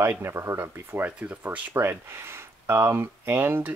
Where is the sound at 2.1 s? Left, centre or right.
Right.